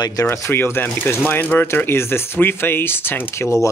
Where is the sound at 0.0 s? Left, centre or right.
Left.